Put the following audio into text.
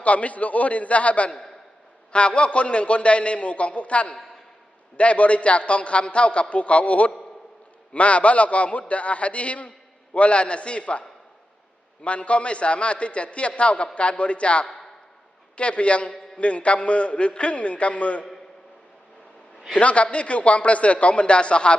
مثل أحد ذهبا หากว่าคนหนึ่งคนใดในหมู่ของพวกท่าน ได้บริจาคทองคำเท่ากับภูเขาอูฮุด ما بلغ مد أحدهم ولا نصيفه มันก็ไม่สามารถที่จะเทียบเท่ากับการบริจาค แค่เพียงหนึ่งกำมือหรือครึ่งหนึ่งกำมือพี่น้องครับนี่คือความประเสริฐของบรรดาซอฮา